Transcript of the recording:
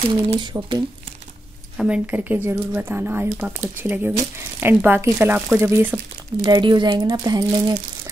Mini shopping comment करके ज़रूर बताना। I hope आपको अच्छी लगी होगी। एंड बाकी कल आपको जब ये सब रेडी हो जाएंगे ना, पहन लेंगे।